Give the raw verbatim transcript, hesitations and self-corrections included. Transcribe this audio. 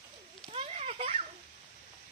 What the hell?